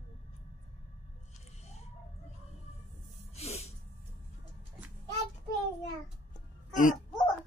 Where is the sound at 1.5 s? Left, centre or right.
Left.